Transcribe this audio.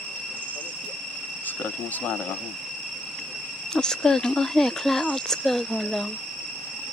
ស្គាល់ឈ្មោះស្វាទាំងអស់។ អត់ស្គាល់ទាំងអស់ទេ ខ្លះអត់ស្គាល់ម្ដង។